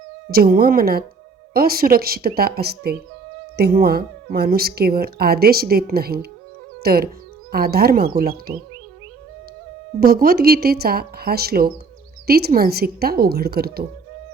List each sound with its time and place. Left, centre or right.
0.3 s speech: right
10.0 s speech: right